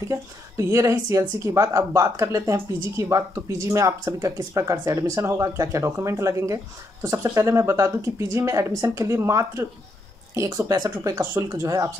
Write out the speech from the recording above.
ठीक है, तो ये रही सीएलसी की बात। अब बात कर लेते हैं पीजी की बात। तो पीजी में आप सभी का किस प्रकार से एडमिशन होगा, क्या क्या डॉक्यूमेंट लगेंगे। तो सबसे पहले मैं बता दूं कि पीजी में एडमिशन के लिए मात्र 165 रुपये का शुल्क जो है आप।